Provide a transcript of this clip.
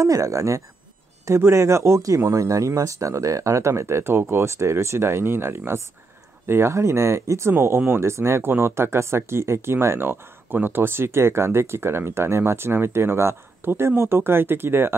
メラがね、手ぶれが大きいものになりましたので、改めて投稿している次第になります。で、やはりね、いつも思うんですね。この高崎駅前のこの都市景観、デッキから見たね、街並みっていうのがとても都会的で。